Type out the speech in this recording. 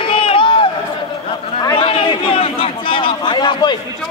Hai înapoi!